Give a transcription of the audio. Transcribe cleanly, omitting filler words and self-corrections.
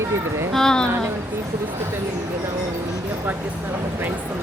ಇದ್ದಿದ್ರೆ ನಾನೇ ಒಂದು ಟೀ ಕುಡಿಸ್ತಿದ್ದೆ ನಿಮಗೆ. ನಾವು ಇಂಡಿಯಾ ಪಾಕಿಸ್ತಾನದ ಫ್ರೆಂಡ್ಸ್.